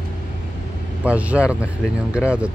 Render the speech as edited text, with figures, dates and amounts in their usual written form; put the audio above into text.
Пожарных Ленинграда.